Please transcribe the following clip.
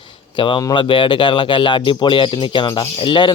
Okay, അപ്പോൾ നമ്മളെ bird കാര്യങ്ങളൊക്കെ എല്ലാം അടിപൊളിയായിട്ട് നിൽക്കണണ്ട എല്ലാവരും.